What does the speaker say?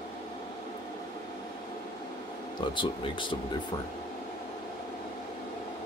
That's what makes them different.